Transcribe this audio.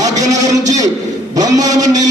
భాగ్యనగర్ నుంచి బ్రహ్మాండమైన నీళ్లు.